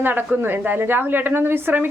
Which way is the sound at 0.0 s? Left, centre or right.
Right.